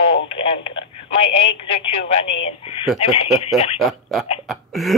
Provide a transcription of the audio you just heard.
And my eggs are too runny. And I mean,